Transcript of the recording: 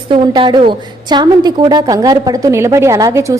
ఉంటాడు. చామంతి కూడా కంగారు పడుతూ నిలబడి అలాగే.